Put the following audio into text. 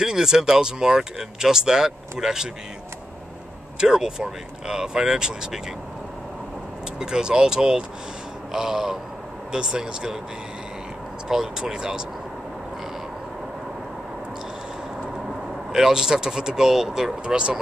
Hitting the 10,000 mark and just that would actually be terrible for me, financially speaking, because all told, this thing is going to be probably 20,000. And I'll just have to foot the bill, the rest of